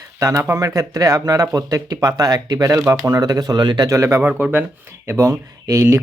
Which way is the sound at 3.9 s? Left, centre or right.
Right.